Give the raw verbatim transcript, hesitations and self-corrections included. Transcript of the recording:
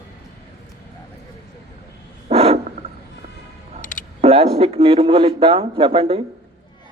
Plastic నిర్మూలిద్దాం చెప్పండి.